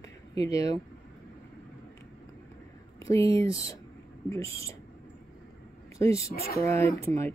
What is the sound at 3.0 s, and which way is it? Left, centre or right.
Speech, centre.